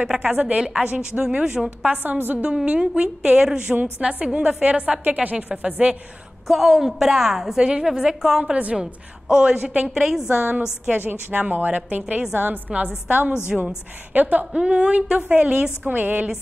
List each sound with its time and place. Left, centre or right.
0.0 s a woman's voice: right
2.0 s a woman's voice: right
2.4 s a woman's voice: centre
3.7 s a woman's voice: right
6.4 s a woman's voice: centre; by 9.8 s right
9.8 s a woman's voice: centre
11.0 s a woman's voice: right
13.5 s a woman's voice: centre
14.1 s a woman's voice: right
14.5 s a woman's voice: right
15.9 s a woman's voice: right